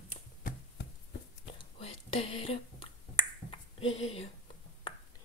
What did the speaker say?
Wet that up. Yeah.